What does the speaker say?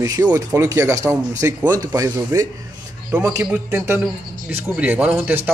Mexeu, outro falou que ia gastar um não sei quanto para resolver. Estamos aqui tentando descobrir. Agora vamos testar.